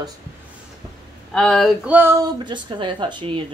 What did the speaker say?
A globe, just because I thought she needed